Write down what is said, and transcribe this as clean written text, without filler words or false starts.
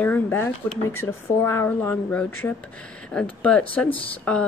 There and back, which makes it a 4-hour long road trip. But since